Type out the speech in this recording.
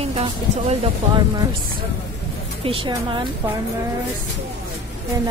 It's all the farmers. Fisherman, farmers, and